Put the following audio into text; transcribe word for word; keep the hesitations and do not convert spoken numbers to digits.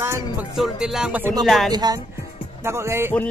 Magsulti lang, basig Unlan. Mapultihan. Nako kay.